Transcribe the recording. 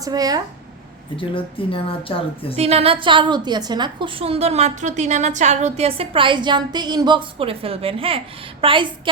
ভাইয়া? এটা হলো 3 আনা 4 রতি আছে। 3 আনা 4 রতি আছে না? খুব সুন্দর, মাত্র 3 আনা 4 রতি আছে। প্রাইস জানতে ইনবক্স করে ফেলবেন। হ্যাঁ, প্রাইস।